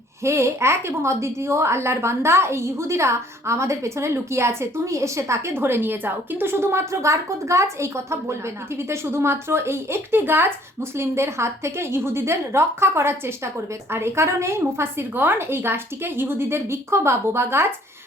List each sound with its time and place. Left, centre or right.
0.2 s a woman's voice: right